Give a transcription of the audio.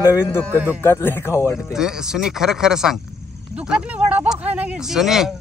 नवीन दुःख, दुःखात लय खाऊ वाटते. सुनी, खरं खरं सांग. दुःखात मी वडापाव खायला गेलते. सुनी.